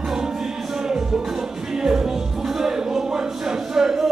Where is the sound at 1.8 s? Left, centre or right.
Centre.